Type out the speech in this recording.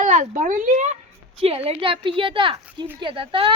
લાલભાઈ લે ચેલેન્જ આપી ગયા હતા, કેમ કહેતા હતા.